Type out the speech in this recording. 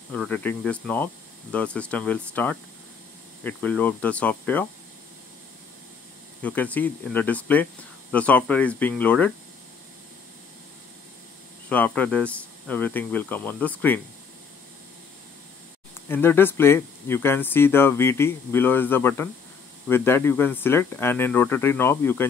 Rotating this knob, the system will start. It will load the software. You can see in the display the software is being loaded. So after this, everything will come on the screen. In the display, you can see the VT. Below is the button. With that you can select, and in rotary knob you can